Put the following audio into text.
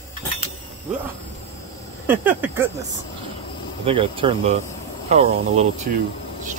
Goodness. I think I turned the power on a little too strong.